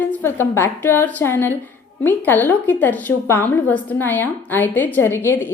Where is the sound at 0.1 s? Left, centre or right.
Centre.